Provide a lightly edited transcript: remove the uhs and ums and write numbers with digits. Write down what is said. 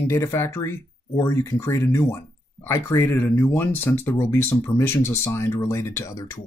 DataFactory, or you can create a new one. I created a new one since there will be some permissions assigned related to other tools.